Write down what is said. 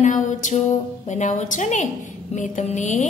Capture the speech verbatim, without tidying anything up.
બનાવો છો, બનાવો છો ને? મેં તમને.